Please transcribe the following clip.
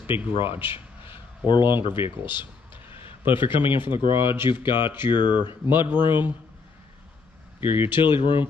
Big garage or longer vehicles. But if you're coming in from the garage, you've got your mud room, your utility room.